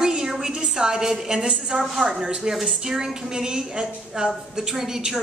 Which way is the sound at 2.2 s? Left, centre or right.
Centre.